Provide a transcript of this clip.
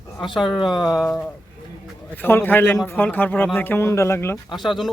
আসার ফল খাইলেন, ফল খাওয়ার পর আপনার কেমনটা লাগলো? আসার জন্য।